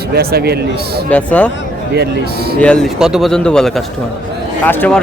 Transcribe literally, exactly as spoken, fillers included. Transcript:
বেচা বিয়াল্লিশ। বেচা বিয়াল্লিশ। বিয়াল্লিশ। কত পর্যন্ত বলে কাস্টমার? কাস্টমার।